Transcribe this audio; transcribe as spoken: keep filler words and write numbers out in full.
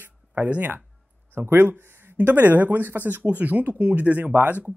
vai desenhar. Tranquilo? Então, beleza, eu recomendo que você faça esse curso junto com o de desenho básico.